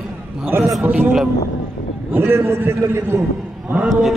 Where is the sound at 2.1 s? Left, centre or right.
Right.